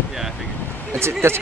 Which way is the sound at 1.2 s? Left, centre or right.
Right.